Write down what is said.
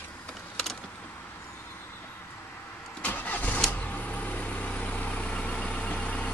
(no speech)